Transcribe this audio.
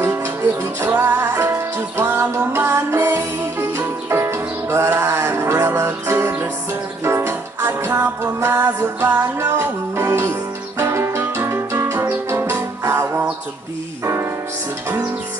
If he tried to fondle my knee. But I'm relatively certain I'd compromise if I know me. I want to be seduced.